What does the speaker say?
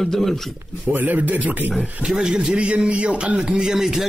بدا ما نبكي. ولا بدا تبكي. كيفاش قلتي لي النية وقلت النية ما.